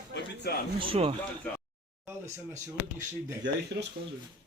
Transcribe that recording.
Ну що? Сталися на сьогоднішній день. Я їх розказую.